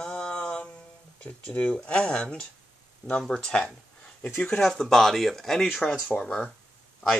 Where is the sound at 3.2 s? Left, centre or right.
Centre.